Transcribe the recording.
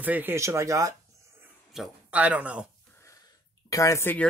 Notification I got. So, I don't know. Kind of figured.